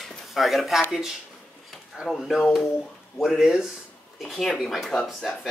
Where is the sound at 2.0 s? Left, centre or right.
Centre.